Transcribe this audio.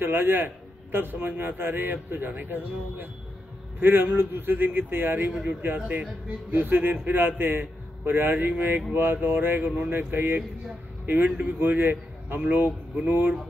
चला जाए तब समझ में आता है अरे अब तो जाने का समय हो गया। फिर हम लोग दूसरे दिन की तैयारी में जुट जाते हैं, दूसरे दिन फिर आते हैं। प्रयाग जी में एक बात और है कि उन्होंने कई एक इवेंट भी खोजे। हम लोग गुनूर।